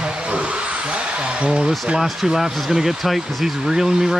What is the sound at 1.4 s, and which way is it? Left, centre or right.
Speech, centre.